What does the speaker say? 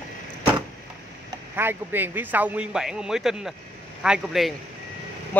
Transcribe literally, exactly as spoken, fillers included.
Hai cục đèn phía sau nguyên bản luôn, mới tinh nè. Hai cục đèn.